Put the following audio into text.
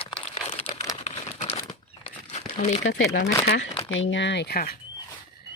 ตรงนี้ก็เสร็จแล้วนะคะ ง่ายๆค่ะ